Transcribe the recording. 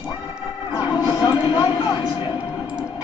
I summon my monster.